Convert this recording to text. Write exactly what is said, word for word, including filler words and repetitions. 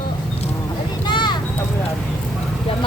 Dali na.